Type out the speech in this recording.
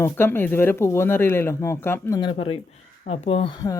നോക്കാം, ഇതുവരെ പോവുമെന്നറിയില്ലല്ലോ, നോക്കാം എന്നിങ്ങനെ പറയും. അപ്പോൾ.